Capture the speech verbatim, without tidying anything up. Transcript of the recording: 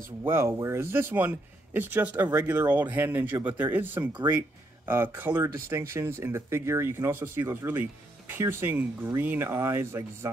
Well, whereas this one is just a regular old Hand Ninja, but there is some great uh, color distinctions in the figure. You can also see those really piercing green eyes like